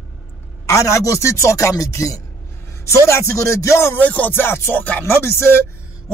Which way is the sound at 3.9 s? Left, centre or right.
Left.